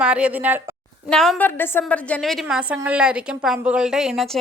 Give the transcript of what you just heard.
മാറിയതിനാൽ November, December, January മാസങ്ങളിലായിരിക്കും പാമ്പുകളുടെ.